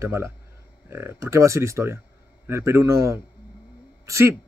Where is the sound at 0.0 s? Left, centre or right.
Right.